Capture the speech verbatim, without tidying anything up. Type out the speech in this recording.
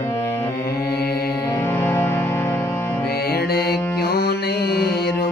बेड़े क्यों नहीं।